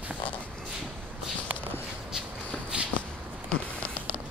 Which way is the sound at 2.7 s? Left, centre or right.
Right.